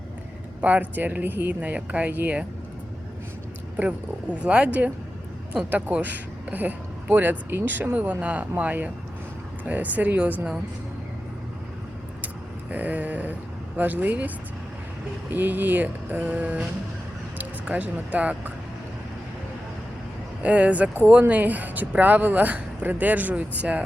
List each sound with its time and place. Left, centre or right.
0.6 s speech: centre
3.8 s speech: centre
12.7 s speech: centre
20.4 s speech: centre